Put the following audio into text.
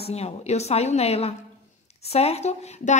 Ó, eu saio nela, certo?